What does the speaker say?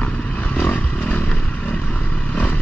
(no speech)